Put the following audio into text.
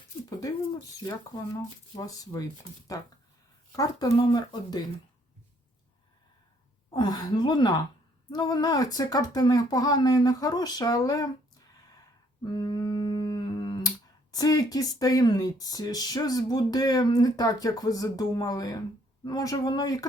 І подивимось, як воно у вас вийде. Так, карта номер 1. О, Луна. Ну, вона, це карта не погана і не хороша, але це якісь таємниці. Щось буде не так, як ви задумали. Може, воно і